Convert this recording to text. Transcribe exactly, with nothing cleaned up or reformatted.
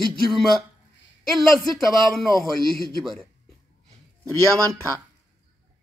Hijibma illa zita bab no ho yi hijibare nabiya man ta.